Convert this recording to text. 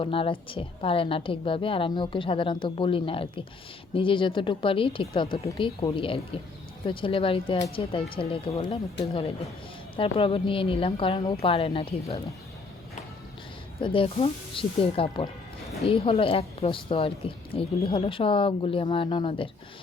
নাড়াচ্ছে, পারে না ঠিকভাবে। আর আমি ওকে সাধারণত বলি না আর কি, নিজে যতটুকু পারি ঠিক ততটুকুই করি আর কি। তো ছেলে বাড়িতে আছে, তাই ছেলেকে বললাম একটু ধরে দে, তারপর আবার নিয়ে নিলাম, কারণ ও পারে না ঠিকভাবে। তো দেখো শীতের কাপড়, এই হলো এক প্রস্ত আর কি। এগুলি হলো সবগুলি আমার ননদের।